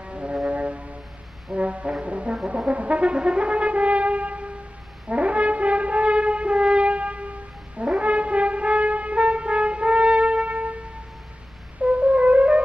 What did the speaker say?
(no speech)